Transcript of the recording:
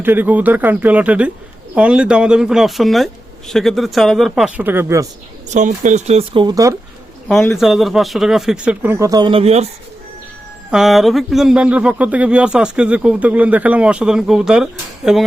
Teddy কবুতর, কান্ট্রিওয়ালা teddy, only দামাদামির কোনো option নাই। সেক্ষেত্রে 4500 টাকা বিয়ার্স। চমৎকার স্টেজ কবুতর, অনলি 4500 টাকা, ফিক্সড, কোনো কথা হবে না বিয়ার্স। আর রফিক পিজন ব্র্যান্ডের পক্ষ থেকে বিয়ার্স আজকে যে কবুতরগুলো দেখালাম অসাধারণ কবুতর এবং।